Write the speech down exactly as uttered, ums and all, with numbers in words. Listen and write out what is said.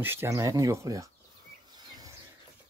İşləməyini yoxlayaq.